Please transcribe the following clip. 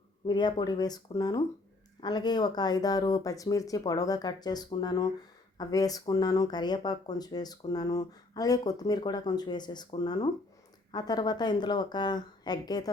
మిరియా పొడి వేసుకున్నాను. అలాగే ఒక 5-6 పచ్చిమిర్చి పొడవుగా కట్ చేసుకున్నాను, అవి వేసుకున్నాను. కరివేపాకు కొంచెం వేసుకున్నాను. అలాగే కొత్తిమీర కూడా కొంచెం వేసేసుకున్నాను. ఆ తర్వాత ఇందులో ఒక ఎగ్ అయితే.